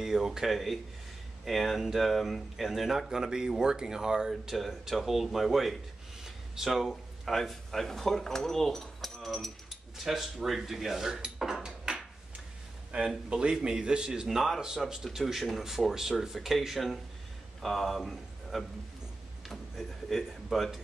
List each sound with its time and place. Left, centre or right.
0.0 s a man's voice: centre
4.3 s speech: centre
6.2 s a sound: centre
7.3 s a man's voice: centre
11.6 s a sound: centre
13.3 s a man's voice: centre
20.1 s a man's voice: centre